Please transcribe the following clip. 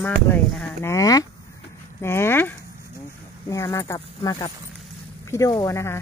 มากเลยนะคะ นะ เนี่ย มากับพี่โดนะคะ